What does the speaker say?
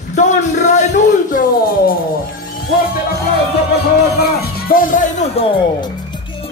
Don Rainuldo. Fuerte el aplauso, por favor, para Don Rainuldo.